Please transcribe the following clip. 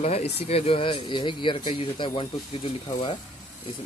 है। इसी का जो है यही गियर का यूज होता है, 1 2 3 जो लिखा हुआ है।